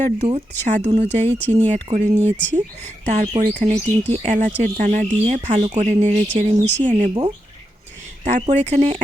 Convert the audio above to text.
দুধ, স্বাদ অনুযায়ী চিনি অ্যাড করে নিয়েছি। তারপর এখানে 3টি এলাচের দানা দিয়ে ভালো করে নেড়ে চেড়ে মিশিয়ে নেব। তারপর এখানে